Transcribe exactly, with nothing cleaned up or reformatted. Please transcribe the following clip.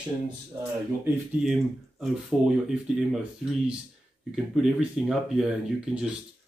Uh, your F D M oh four, your F D M oh threes, you can put everything up here and you can just